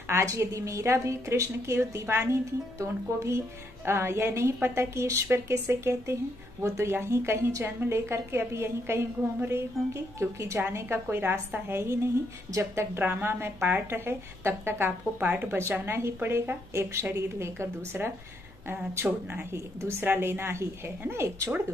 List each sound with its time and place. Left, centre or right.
0.1 s a woman's voice: right
20.0 s a woman's voice: right